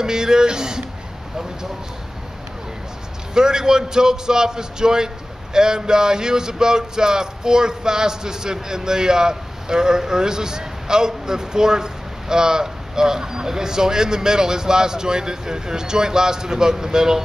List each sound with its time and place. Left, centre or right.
0.0 s a man's voice: right
3.3 s a man's voice: right